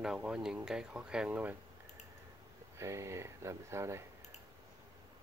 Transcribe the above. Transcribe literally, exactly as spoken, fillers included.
Đầu có những cái khó khăn các bạn. Ê, làm sao đây?